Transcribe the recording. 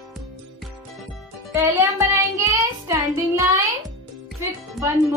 पहले हम बनाएंगे स्टैंडिंग लाइन, फिर वन।